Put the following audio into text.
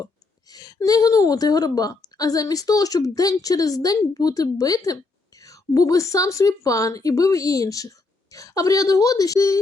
Не гнути горба, а замість того, щоб день через день бути битим, був би сам собі пан і бив інших. А в ряд годи ще.